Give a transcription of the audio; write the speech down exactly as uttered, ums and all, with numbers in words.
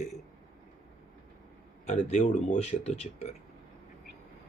అని దేవుడు మోషేతో చెప్పారు.